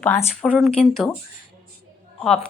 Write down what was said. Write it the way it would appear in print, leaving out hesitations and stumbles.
পাঁচ ফোড়ন কিন্তু অফ।